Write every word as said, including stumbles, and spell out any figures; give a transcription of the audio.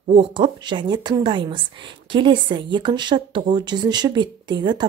Оқып және тыңдаймыз. Келесі екінші жаттығу, жүзінші беттегі.